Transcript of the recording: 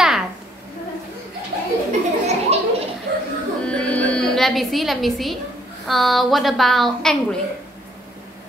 Sad. Let me see, let me see. What about angry?